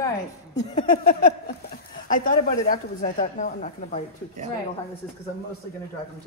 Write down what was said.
Right. I thought about it afterwards, and I thought, no, I'm not going to buy two spangle harnesses because I'm mostly going to drive them to